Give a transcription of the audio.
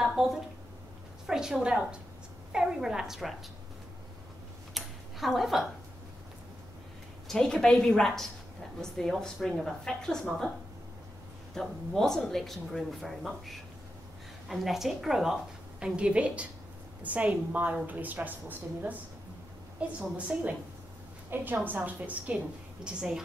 That bothered. It's very chilled out. It's a very relaxed rat. However, take a baby rat that was the offspring of a feckless mother that wasn't licked and groomed very much, and let it grow up and give it the same mildly stressful stimulus. It's on the ceiling. It jumps out of its skin. It is a